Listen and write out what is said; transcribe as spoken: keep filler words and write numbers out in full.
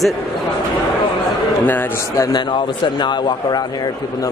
It. And then I just, and then all of a sudden now I walk around here and people know.